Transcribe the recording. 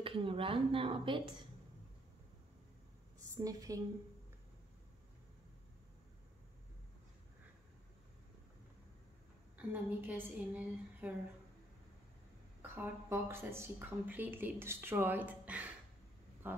Looking around now a bit, sniffing. And Amieke is in her card box that she completely destroyed.